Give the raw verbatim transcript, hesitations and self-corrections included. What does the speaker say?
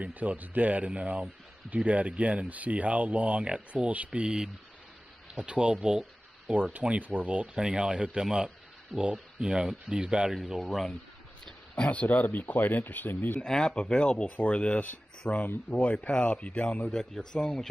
Until it's dead, and then I'll do that again and see how long at full speed a twelve volt or a twenty-four volt, depending how I hook them up, will, you know, these batteries will run. So that'll be quite interesting. There's an app available for this from RoyPow. If you download that to your phone, which